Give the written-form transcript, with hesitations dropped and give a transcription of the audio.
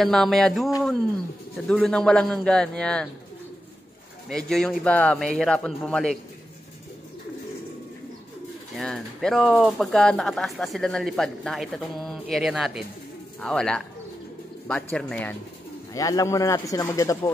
Yan mamaya dun, sa dulo ng walang hanggan, yan. Medyo yung iba, may hirapan bumalik. Yan. Pero pagka nakataas-taas sila ng lipad, nakita tong area natin, ah wala. Butcher na yan. Hayaan lang muna natin sila magdadapo.